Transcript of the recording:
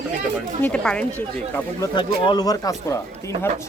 নিতে পারেন। নিতে পারেন, জি। জি, কাপড়গুলো থাকবে অল ওভার কাজ করা, 3 হাত।